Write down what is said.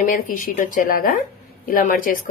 మీదకి ఈ షీట్ వచ్చేలాగా ఇలా మడిచేసుకో.